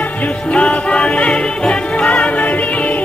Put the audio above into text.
युस्था पैर चढ़ा लगी।